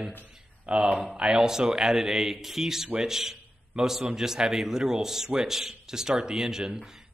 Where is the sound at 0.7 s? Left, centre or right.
Right.